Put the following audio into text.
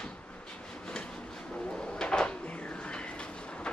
What all I got in here?